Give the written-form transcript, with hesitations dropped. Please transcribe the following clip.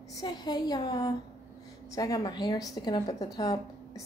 Say hey y'all. So I got my hair sticking up at the top.